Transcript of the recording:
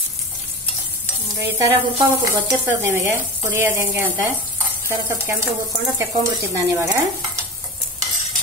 ಈ ಥರ ಹುರ್ಕೋಬೇಕು, ಗೊತ್ತಿರ್ತದೆ ನಿಮಗೆ ಹುರಿಯೋದು ಹೆಂಗೆ ಅಂತ. ಈ ಥರ ಸ್ವಲ್ಪ ಕೆಂಪು ಹುರ್ಕೊಂಡು ತೆಕ್ಕೊಂಡ್ಬಿಡ್ತೀನಿ ನಾನು ಇವಾಗ.